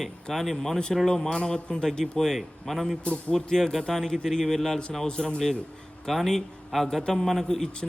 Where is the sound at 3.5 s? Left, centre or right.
Centre.